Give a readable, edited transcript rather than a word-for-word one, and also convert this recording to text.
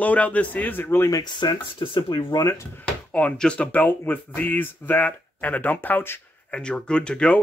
Loadout this is, it really makes sense to simply run it on just a belt with these, that, and a dump pouch, and you're good to go.